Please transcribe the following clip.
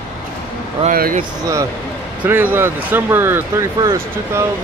All right, I guess today is December 31st,